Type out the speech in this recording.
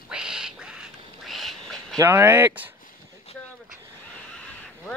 Young Rex.